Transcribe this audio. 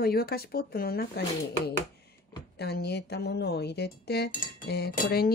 湯沸かしポットの中に一旦煮えたものを入れて、これに。